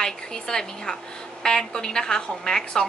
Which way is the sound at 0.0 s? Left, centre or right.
Centre.